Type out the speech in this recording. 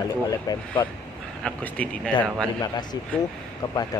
Oleh Pemkot. Agustin Dina Dan terima kasihku kepada.